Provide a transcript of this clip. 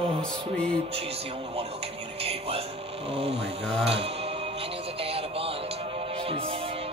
Sweet. She's the only one he'll communicate with. Oh my God. I knew that they had a bond. She's.